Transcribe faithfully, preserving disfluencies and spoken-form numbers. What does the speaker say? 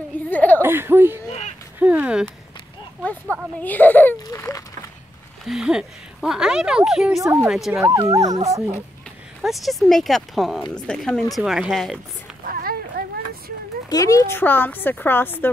We, huh. With mommy. Well, I don't care so much about being on the swing. Let's just make up poems that come into our heads. I, I want to Giddy tromps across the